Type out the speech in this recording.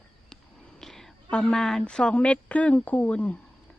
ประมาณ2 เมตรครึ่งคูณ